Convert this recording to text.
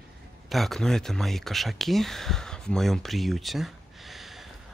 Так, ну это мои кошаки в моем приюте.